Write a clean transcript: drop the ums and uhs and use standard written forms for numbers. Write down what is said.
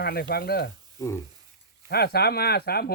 หัสให้ฟังเด้อ ถ้า 3 มา 3